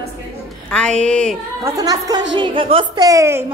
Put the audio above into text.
Aê, mostra nas canjicas, gostei.